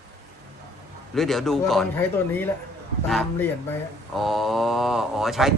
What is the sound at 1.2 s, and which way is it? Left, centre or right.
Speech, centre.